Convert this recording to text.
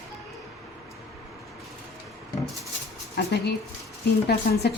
आता हे 3 तासांसाठी.